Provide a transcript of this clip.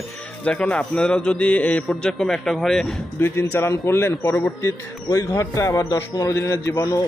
যার কারণে আপনারা যদি এই পর্যায়ক্রমে একটা ঘরে 2-3 চালান করলেন, পরবর্তী ওই ঘরটা আবার 10-15 দিনের জীবাণু।